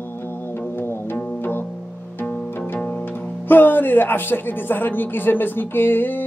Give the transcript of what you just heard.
A všechny ty zahradníky, řemeslníky.